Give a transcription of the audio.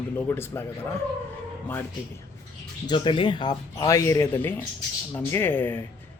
Logo display ಆಗೋ ಥರ ಮಾಡ್ತೀವಿ. ಜೊತೇಲಿ ಆ ಏರಿಯಾದಲ್ಲಿ ನಮಗೆ.